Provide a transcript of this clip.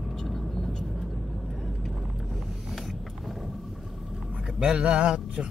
C'è una bella giornata. Ma che bella giornata.